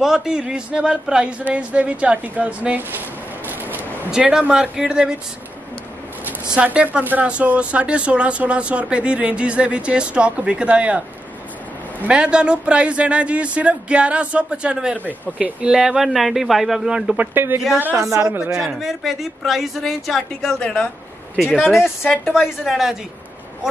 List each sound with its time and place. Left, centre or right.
0.0 s speech: centre
3.4 s a sound: right
4.1 s speech: centre
6.5 s speech: centre
12.0 s speech: centre
17.2 s speech: right
18.1 s speech: right
18.8 s speech: centre
21.4 s speech: centre